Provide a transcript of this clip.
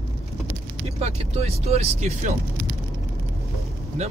Ipak je to istorijski film. Ne.